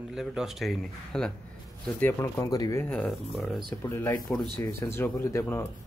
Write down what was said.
ଏବେ ଡଷ୍ଟ ହେଇନି, ହେଲା। ଯଦି ଆପଣ କ'ଣ କରିବେ, ସେପଟେ ଲାଇଟ୍ ପଡ଼ୁଛି ସେନ୍ସର ଉପରେ, ଯଦି ଆପଣ।